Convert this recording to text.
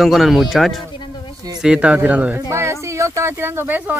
Con el muchacho. Sí, estaba tirando besos. Vaya, sí, yo estaba tirando besos.